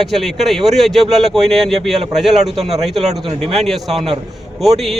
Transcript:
లక్షలు ఇక్కడ ఎవరి జేబులలో పోయినాయని చెప్పి ఇలా ప్రజలు అడుగుతున్నారు, రైతులు అడుగుతున్నారు, డిమాండ్ చేస్తూ ఉన్నారు. కోటి.